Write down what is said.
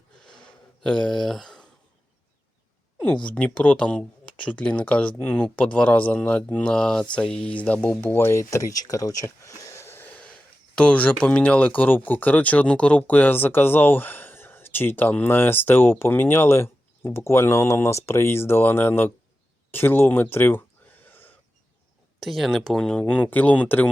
Ну, в Дніпро там чуть ли не ну, по два рази на це їздить, або буває і тричі, короче. То вже поміняли коробку. Короче, одну коробку я заказав, чи там на СТО поміняли. Буквально вона в нас проїздила, наверное, кілометрів. Та я не пам'ятаю, ну, кілометрів.